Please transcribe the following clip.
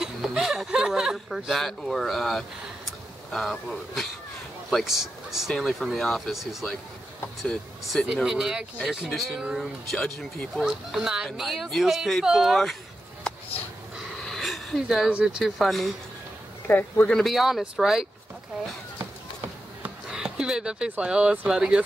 Actor, writer, person. That or like Stanley from The Office, he's like, to sit in an air-conditioned room, judging people, with my and my meals paid for. You guys are too funny. Okay, we're gonna be honest, right? Okay. You made that face like, oh, it's about to get